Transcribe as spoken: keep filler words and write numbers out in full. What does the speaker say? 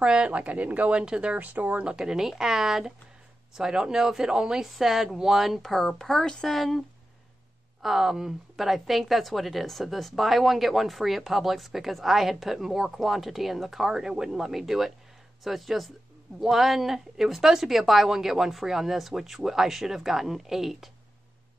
Like I didn't go into their store and look at any ad. So I don't know if it only said one per person. Um, but I think that's what it is. So this buy one, get one free at Publix, because I had put more quantity in the cart. It wouldn't let me do it. So it's just one. It was supposed to be a buy one, get one free on this, which I should have gotten eight.